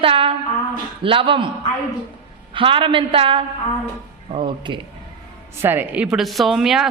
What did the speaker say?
లవం. 5. హారం ఎంత? 6. ఓకే, సరే. ఇప్పుడు సౌమ్య.